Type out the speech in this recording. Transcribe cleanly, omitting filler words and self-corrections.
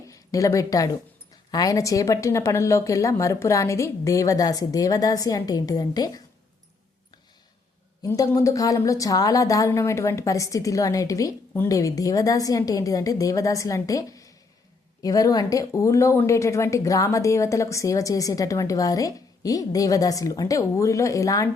నిలబెట్టాడు. ఆయన చేపట్టిన పనుల్లోకెల్లా మరుపురానిది దేవదాసి. దేవదాసి అంటే ఏంటిదంటే ఇంతకుముందు కాలంలో చాలా దారుణమైనటువంటి పరిస్థితులు అనేటివి ఉండేవి. దేవదాసి అంటే ఏంటిదంటే, దేవదాసులు అంటే ఎవరు అంటే ఊళ్ళో ఉండేటటువంటి గ్రామ దేవతలకు సేవ చేసేటటువంటి వారే ఈ దేవదాసులు. అంటే ఊరిలో ఎలాంటి